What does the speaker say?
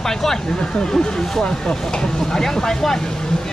100块。你们不习惯哦。啊，200块。